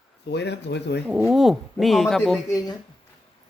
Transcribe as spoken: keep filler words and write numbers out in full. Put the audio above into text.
สวยนะครับสวยสวย โอ้นี่ครับผม เอามาติดเหล็กเองนะ